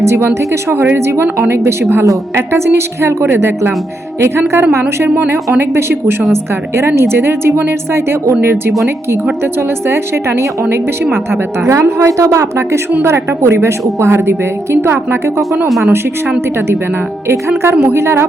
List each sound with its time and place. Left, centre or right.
0.0 s a woman's voice: right
17.6 s a woman's voice: right